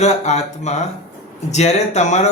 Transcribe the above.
આત્મા જ્યારે તમારો.